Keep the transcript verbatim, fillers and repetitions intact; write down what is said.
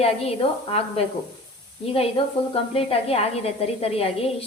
ಆಗಿ ಇದು ಆಗಬೇಕು. ಈಗ ಇದು ಫುಲ್ ಕಂಪ್ಲೀಟಾಗಿ ಆಗಿದೆ ತರಿ ತರಿಯಾಗಿ.